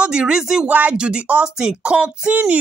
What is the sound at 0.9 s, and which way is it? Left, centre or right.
Speech, right.